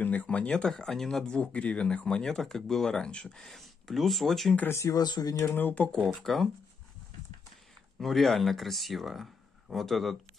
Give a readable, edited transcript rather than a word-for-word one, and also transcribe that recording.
Монетах, а не на 2-гривенных монетах, как было раньше. Плюс очень красивая сувенирная упаковка. Ну, реально красивая. Вот этот.